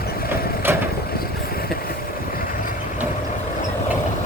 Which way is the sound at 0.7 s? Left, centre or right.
Right.